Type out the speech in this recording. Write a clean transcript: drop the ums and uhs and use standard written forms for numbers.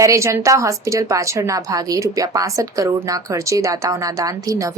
ત્યારે જનતા હોસ્પિટલ પાછળના ભાગે રૂપિયા 65 કરોડના ખર્ચે દાતાઓના દાનથી નવી